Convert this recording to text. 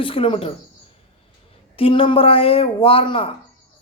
Kilometre. 3 number आहे वारणा.